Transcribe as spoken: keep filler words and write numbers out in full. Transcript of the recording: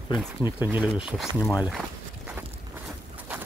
В принципе, никто не любит, чтобы снимали.